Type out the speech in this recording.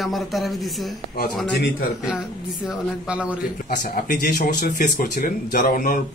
আমার থেরাপি দিছে। আচ্ছা, যিনি থেরাপি দিছে অনেক ভালো করে। আচ্ছা, আপনি যে সমস্যা ফেস করছিলেন, যারা অন্য